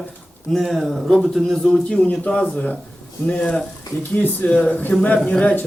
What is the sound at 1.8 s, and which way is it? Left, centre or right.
Speech, left.